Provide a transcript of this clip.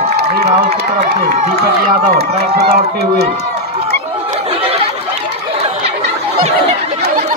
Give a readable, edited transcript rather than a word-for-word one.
Red house की तरफ से दीपक यादव ट्रैक पर दौड़ते हुए।